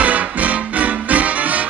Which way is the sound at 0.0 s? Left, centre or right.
Right.